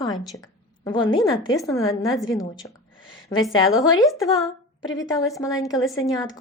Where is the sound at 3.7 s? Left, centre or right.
Centre.